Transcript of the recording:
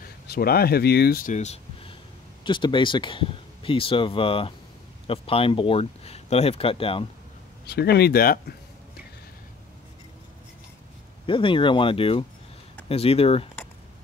So what I have used is just a basic piece of pine board that I have cut down. So you're going to need that. The other thing you're going to want to do is either